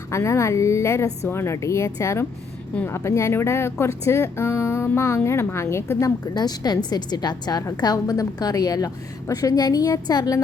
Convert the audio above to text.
എന്നാൽ നല്ല രസമാണ് കേട്ടോ ഈ അച്ചാറും. അപ്പം ഞാനിവിടെ കുറച്ച് മാങ്ങയാണ്, മാങ്ങയൊക്കെ നമുക്ക് ഇഷ്ടം അനുസരിച്ചിട്ട് അച്ചാറൊക്കെ ആകുമ്പോൾ നമുക്കറിയാമല്ലോ. പക്ഷേ ഞാൻ ഈ അച്ചാറിൽ